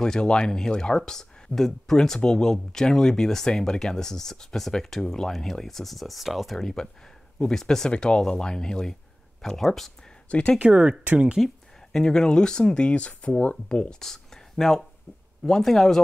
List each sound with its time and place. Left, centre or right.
0.0 s speech: centre
10.6 s speech: centre
11.3 s a sound: centre
12.0 s speech: centre